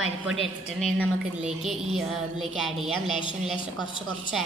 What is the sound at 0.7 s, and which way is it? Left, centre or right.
A woman's voice, centre.